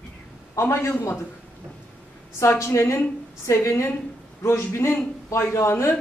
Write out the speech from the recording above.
Ama yılmadık. Sakine'nin, Sevin'in, Rojbin'in bayrağını.